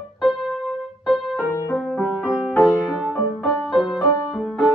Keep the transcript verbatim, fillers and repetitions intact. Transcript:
(no speech)